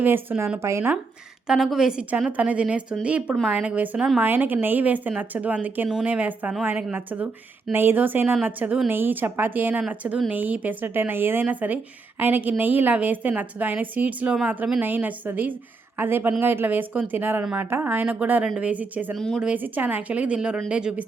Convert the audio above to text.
వేస్తున్నాను పైన. తనకు వేసిచ్చాను, తను తినేస్తుంది. ఇప్పుడు మా ఆయనకు వేస్తున్నాను. మా ఆయనకి నెయ్యి వేస్తే నచ్చదు, అందుకే నూనె వేస్తాను. ఆయనకు నచ్చదు నెయ్యి దోశ అయినా నచ్చదు, నెయ్యి చపాతీ అయినా నచ్చదు, నెయ్యి పెసరట్టు అయినా ఏదైనా సరే ఆయనకి నెయ్యి ఇలా వేస్తే నచ్చదు. ఆయనకి స్వీట్స్లో మాత్రమే నెయ్యి నచ్చుతుంది. అదే పనిగా ఇట్లా వేసుకొని తినారనమాట. ఆయనకు కూడా 2 వేసి ఇచ్చేసాను, 3 వేసి ఇచ్చాను. యాక్చువల్గా దీనిలో 2 చూపిస్తాను.